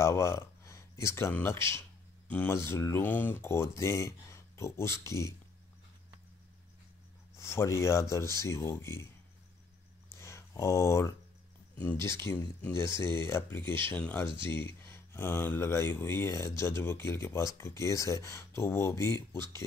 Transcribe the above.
अलावा इसका नक्श मज़लूम को दें तो उसकी फरियादरसी होगी। और जिसकी जैसे एप्लीकेशन अर्जी लगाई हुई है, जज वकील के पास कोई केस है, तो वो भी उसके।